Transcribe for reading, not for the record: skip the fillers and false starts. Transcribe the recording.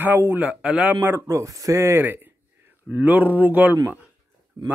Hawla, alaa marɗo feere lorrugol ma.